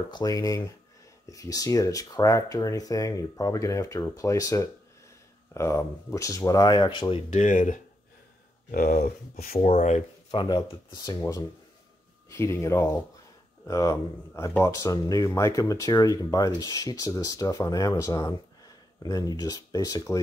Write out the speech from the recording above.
Cleaning. If you see that it's cracked or anything, you're probably going to have to replace it, which is what I actually did before I found out that this thing wasn't heating at all. I bought some new mica material. You can buy these sheets of this stuff on Amazon, and then you just basically